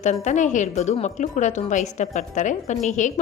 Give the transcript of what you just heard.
ಅಂತಲೇ ಹೇಳ್ಬೋದು. ಮಕ್ಕಳು ಕೂಡ ತುಂಬ ಇಷ್ಟಪಡ್ತಾರೆ. ಬನ್ನಿ, ಹೇಗೆ.